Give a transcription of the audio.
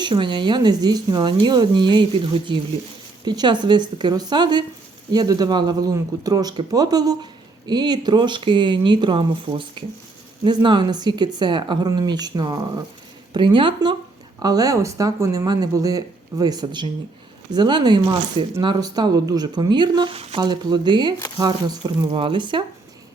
Я не здійснювала ні однієї підгодівлі. Під час висадки розсади я додавала в лунку трошки попелу і трошки нітроамофоски. Не знаю, наскільки це агрономічно прийнятно, але ось так вони в мене були висаджені. Зеленої маси наростало дуже помірно, але плоди гарно сформувалися.